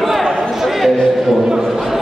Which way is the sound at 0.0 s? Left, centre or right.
Centre.